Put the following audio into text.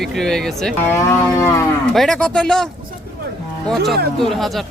বিক্রি হয়ে গেছে। ভাই, এটা কত হলো? 75,000।